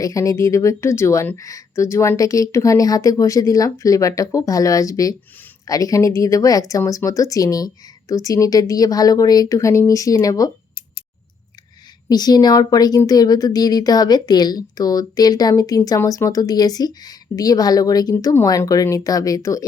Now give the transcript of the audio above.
এখানে দিয়ে দেবো একটু জোয়ান। তো জোয়ানটাকে একটুখানি হাতে ঘষে দিলাম, ফ্লেভারটা খুব ভালো আসবে। আর এখানে দিয়ে দেবো 1 চামচ মতো চিনি। তো চিনিটা দিয়ে ভালো করে একটুখানি মিশিয়ে নেব। মিশিয়ে নেওয়ার পরে কিন্তু এর ভেতর দিয়ে দিতে হবে তেল। তো তেলটা আমি 3 চামচ মতো দিয়েছি, দিয়ে ভালো করে কিন্তু ময়ান করে নিতে হবে। তো।